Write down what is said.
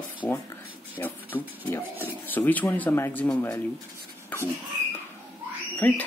F1, F2, F3. So which one is the maximum value? 2, right?